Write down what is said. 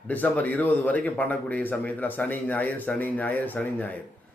December 20 வரைக்கும் பண்ணக்கூடிய சமயத்தில் சனி ஞாயிறு சனி ஞாயிறு சனி ஞாயிறு.